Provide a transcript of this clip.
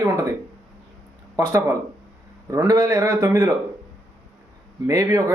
ఉంటుంది. First of all 2029లో maybe ఒక.